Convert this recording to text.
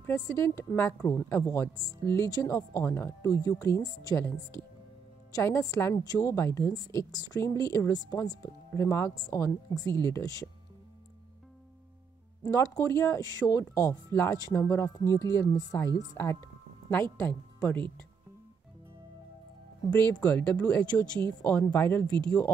President Macron awards Legion of Honor to Ukraine's Zelensky. China slammed Joe Biden's extremely irresponsible remarks on Xi leadership. North Korea showed off large number of nuclear missiles at nighttime parade. Brave girl, WHO chief on viral video.